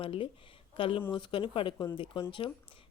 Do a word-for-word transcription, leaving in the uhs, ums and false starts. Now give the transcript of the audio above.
మళ్ళీ కళ్ళు మూసుకొని పడుకుంది. కొంచెం.